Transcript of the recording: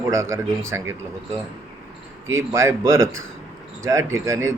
पुढाकार घेऊन सांगितलं होतं की बाय बर्थ ज्या ठिकाणी.